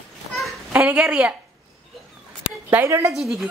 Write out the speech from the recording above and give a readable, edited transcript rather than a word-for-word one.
എനിക്കറിയാം. ധൈര്യം ഉണ്ടോ ചിരിക്ക്?